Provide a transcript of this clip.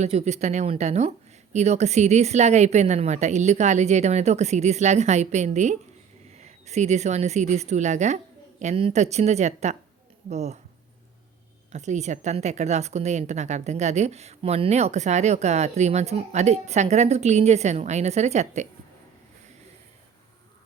చూపిస్తూనే ఉంటాను. ఇది ఒక సిరీస్ లాగా అయిపోయిందనమాట. ఇల్లు ఖాళీ చేయడం అనేది ఒక సిరీస్ లాగా అయిపోయింది. సిరీస్ 1, సిరీస్ 2 లాగా. ఎంత వచ్చిందో చెత్త. అసలు ఈ చెత్త అంతా ఎక్కడ దాచుకుందో ఏంటో నాకు అర్థం కాదు. మొన్నే ఒకసారి ఒక 3 మంత్స్ అదే సంక్రాంతి క్లీన్ చేశాను, అయినా సరే చెత్తే.